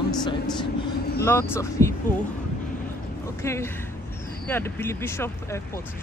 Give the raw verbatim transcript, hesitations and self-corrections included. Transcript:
Sunset. Lots of people. Okay, yeah, the Billy Bishop Airport.